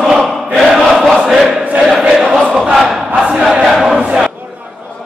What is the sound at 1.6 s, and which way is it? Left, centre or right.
Chant, right.